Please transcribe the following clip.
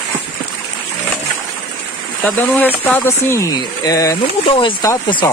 Tá dando um resultado assim, não mudou o resultado, pessoal.